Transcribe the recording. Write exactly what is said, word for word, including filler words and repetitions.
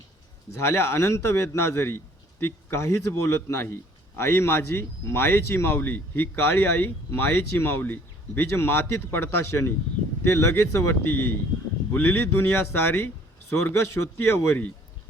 झाल्या अनंत वेदना जरी, ती काहीच बोलत नाही. आई माझी मायेची माऊली, ही काळी आई मायेची माऊली. बीज मातीत पडता क्षणी ते लगेच वरती येई. भुलली दुनिया सारी, स्वर्ग शोधतीय वरी.